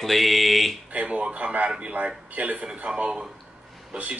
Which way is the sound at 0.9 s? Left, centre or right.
Right.